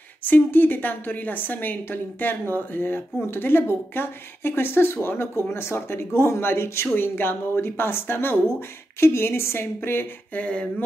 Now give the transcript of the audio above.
Sentite tanto rilassamento all'interno appunto della bocca e questo suono come una sorta di gomma, di chewing gum o di pasta Maù che viene sempre.